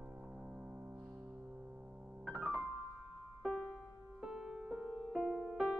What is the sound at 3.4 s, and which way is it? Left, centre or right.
Music, centre.